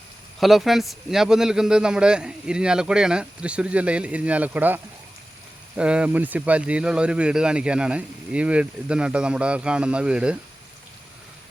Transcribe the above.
Hello friends, ഞാൻ ഇപ്പോൾ നിൽക്കുന്നത് നമ്മുടെ ഇരിഞ്ഞാലക്കുടയാണ്. തൃശ്ശൂർ ജില്ലയിൽ ഇരിഞ്ഞാലക്കുട മുനിസിപ്പാലിറ്റിയിലുള്ള ഒരു വീട് കാണിക്കാനാണ്. ഈ വീട് ഇതാണ് കേട്ടോ നമ്മുടെ കാണുന്ന വീട്.